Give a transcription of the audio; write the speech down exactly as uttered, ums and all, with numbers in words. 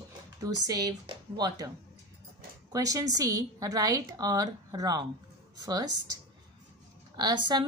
To save water. Question C, right or wrong? First, a